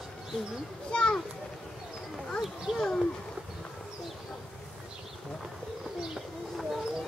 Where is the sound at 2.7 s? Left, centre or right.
Centre.